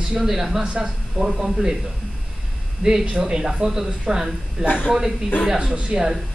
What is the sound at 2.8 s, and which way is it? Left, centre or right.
Speech, centre.